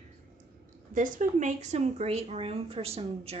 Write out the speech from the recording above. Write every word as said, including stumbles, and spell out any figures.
This would make some great room for some journals.